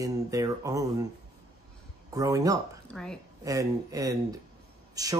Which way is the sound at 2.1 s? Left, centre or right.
Centre.